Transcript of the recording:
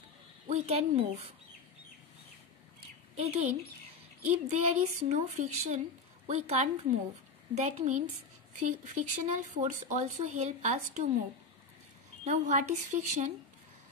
we can move. Again, if there is no friction, we can't move. That means frictional force also help us to move. Now what is friction?